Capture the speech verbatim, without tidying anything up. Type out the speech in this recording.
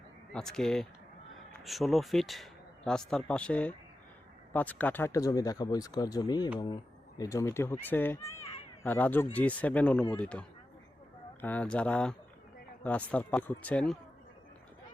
আজকে ষোলো ফিট রাস্তার পাশে পাঁচ কাঠা একটা জমি দেখাবো, স্কোয়ার জমি। এবং এই জমিটি হচ্ছে রাজউক জি সেভেন অনুমোদিত। যারা রাস্তার পাশে খুঁজছেন।